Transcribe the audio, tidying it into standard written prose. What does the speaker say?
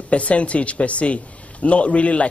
Percentage per se, not really like.